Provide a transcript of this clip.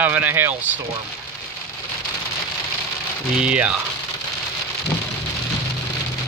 Having a hailstorm. Yeah.